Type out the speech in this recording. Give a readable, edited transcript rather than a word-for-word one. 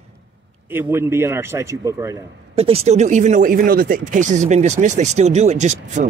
It wouldn't be in our statute book right now. But they still do, even though the cases have been dismissed, they still do it just for